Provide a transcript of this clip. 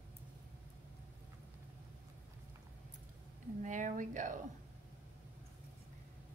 And there we go.